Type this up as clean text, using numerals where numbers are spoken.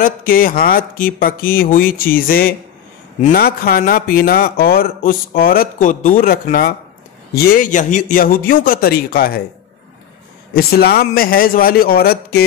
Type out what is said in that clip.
औरत के हाथ की पकी हुई चीज़ें ना खाना पीना और उस औरत को दूर रखना, ये यहूदियों का तरीक़ा है। इस्लाम में हैज़ वाली औरत के।